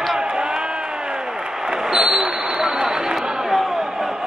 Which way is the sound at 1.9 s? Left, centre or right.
Centre.